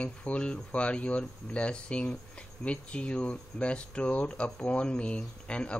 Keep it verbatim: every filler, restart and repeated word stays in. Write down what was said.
Thankful for your blessing which you bestowed upon me and.